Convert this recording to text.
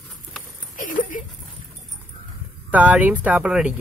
താഴെയും സ്റ്റാപ്ലർ അടിക്കുക.